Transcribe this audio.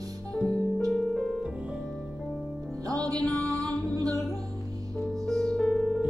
Logging on the rise.